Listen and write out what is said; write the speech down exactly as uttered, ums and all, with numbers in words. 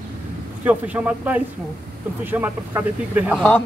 Porque eu fui chamado para isso, irmão. Eu não fui chamado para ficar dentro da igreja, não.